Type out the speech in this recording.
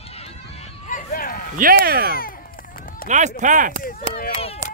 Yeah! Nice pass.